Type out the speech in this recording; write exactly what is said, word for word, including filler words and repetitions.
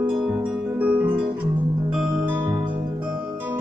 (no speech)